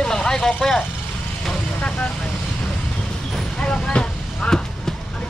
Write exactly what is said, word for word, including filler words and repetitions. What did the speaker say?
问海龟粿。海龟粿啊。